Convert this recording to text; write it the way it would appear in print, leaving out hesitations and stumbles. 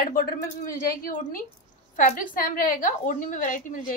Border में भी मिल जाएगी ओढ़नी, फैब्रिक सेम रहेगा, ओढ़नी में वैरायटी मिल जाएगी।